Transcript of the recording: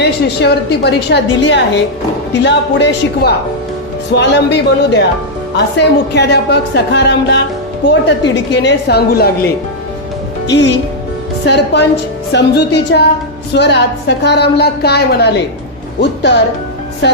शिष्यवृत्ती परीक्षा दिली आहे, तिला पुढे शिकवा, स्वावलंबी बनू द्या, असे मुख्याध्यापक सखारामला पोटतिडकीने सांगू लागले. ई. सरपंच समजुतीच्या स्वरात सखारामला काय म्हणाले? उत्तर.